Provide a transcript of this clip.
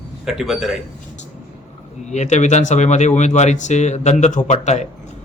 कटिबद्ध राहील. येत्या विधानसभेमध्ये उमेदवारीचे दंड थोपटत आहे.